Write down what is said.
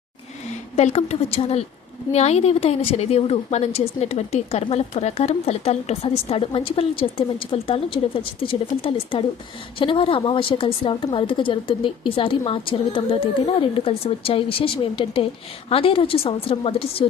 Welcome to our channel. న్యాయదేవత అయిన శనిదేవుడు మనం చేసినటువంటి కర్మల ప్రకారం ఫలితాలను ప్రసాదిస్తాడు. మంచి పనులు చేస్తే మంచి ఫలితాలను, చెడు చేస్తే చెడు ఫలితాలు ఇస్తాడు. శనివారం అమావాస్య కలిసి రావటం అరుదుగా జరుగుతుంది. ఈసారి మార్చి 29వ తేదీన రెండు కలిసి వచ్చాయి. విశేషం ఏమిటంటే అదే రోజు సంవత్సరం మొదటి